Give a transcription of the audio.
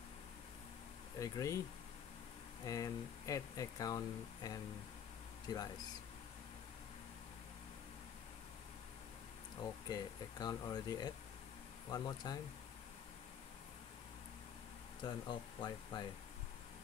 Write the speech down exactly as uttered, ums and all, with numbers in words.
Agree and add account and device. Okay, account already add. One more time. Turn off Wi-Fi.